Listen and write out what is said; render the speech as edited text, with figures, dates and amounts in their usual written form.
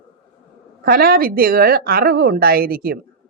കലാവിദ്യകൾ അറിവ് ഉണ്ടായിരിക്കും.